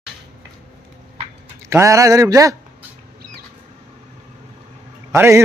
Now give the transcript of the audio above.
कहाँ आ रहा है? इधर रुक जा। अरे।